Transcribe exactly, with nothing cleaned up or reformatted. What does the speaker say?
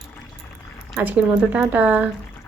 আজকের মতো টাটা।